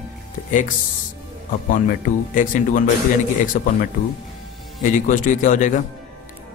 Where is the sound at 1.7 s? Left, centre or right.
Left.